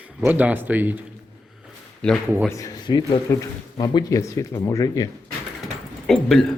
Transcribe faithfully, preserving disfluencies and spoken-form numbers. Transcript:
Вода стоїть для когось. Світло тут, мабуть, є світло, може, є. О, бля.